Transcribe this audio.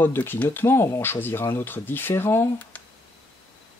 Mode de clignotement, on va en choisir un autre différent.